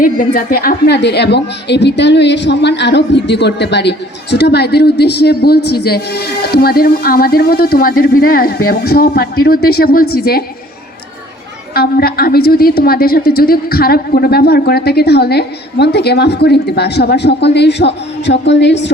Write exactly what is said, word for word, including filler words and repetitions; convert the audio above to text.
দেখবেন যাতে আপনাদের এবং এই বিদ্যালয়ের সম্মান আরও বৃদ্ধি করতে পারি। ছোটো ভাইদের উদ্দেশ্যে বলছি যে তোমাদের আমাদের মতো তোমাদের বিদায় আসবে এবং সহপাঠীর উদ্দেশ্যে বলছি যে আমরা আমি যদি তোমাদের সাথে যদি খারাপ কোনো ব্যবহার করে থাকি, তাহলে মন থেকে মাফ করে দিবা। সবার সকলের সকলের।